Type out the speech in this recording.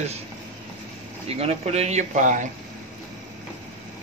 You're going to put it in your pie.